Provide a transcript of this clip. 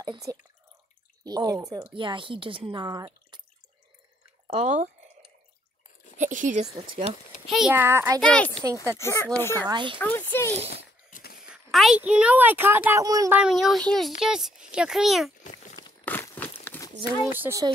Oh, yeah, he does not. Oh, he just lets go. Hey, yeah, I don't think that this little guy. I want to say, I caught that one by my own. He was just, yo, come here. Zane wants to show